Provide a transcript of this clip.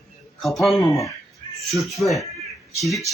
Kapanmama, sürtme, kilit.